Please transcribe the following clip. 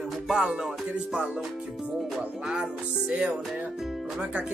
Um balão, aqueles balão que voa lá no céu, né? O problema é que